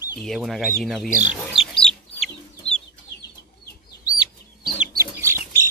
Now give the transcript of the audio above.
Y es una gallina bien buena.